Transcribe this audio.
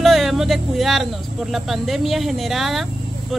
Debemos de cuidarnos por la pandemia generada por